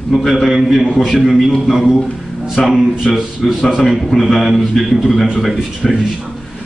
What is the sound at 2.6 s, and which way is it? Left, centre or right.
A man's voice, centre.